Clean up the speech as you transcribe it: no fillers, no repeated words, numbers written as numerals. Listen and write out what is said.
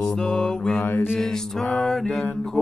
The wind is turning.